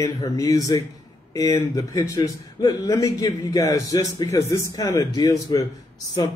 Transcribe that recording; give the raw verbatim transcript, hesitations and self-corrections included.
In her music, in the pictures. Let, let me give you guys, just because this kind of deals with something.